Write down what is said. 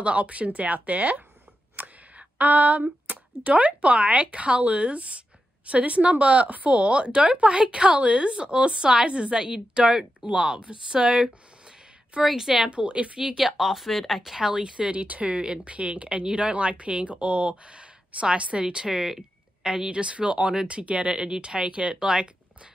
Other options out there. Don't buy colors. So this number 4, don't buy colors or sizes that you don't love. So for example, if you get offered a Kelly 32 in pink and you don't like pink or size 32 and you just feel honored to get it and you take it, like,